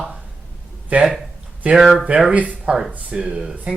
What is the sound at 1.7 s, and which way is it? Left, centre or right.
Speech, centre.